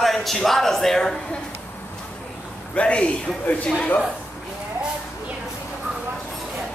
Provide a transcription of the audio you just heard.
Enchiladas there. Ready? Is she gonna go?